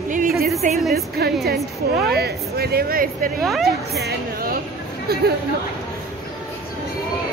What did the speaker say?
Let me just save this content for whenever I start a YouTube channel.